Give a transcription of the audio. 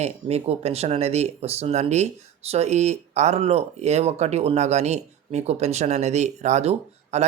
మీకు పెన్షన్ అనేది వస్తుందండి. సో ఈ ఆరులో ఏ ఒక్కటి ఉన్నా కానీ మీకు పెన్షన్ అనేది రాదు. అలా.